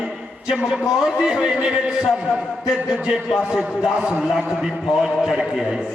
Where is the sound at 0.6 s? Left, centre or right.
Centre.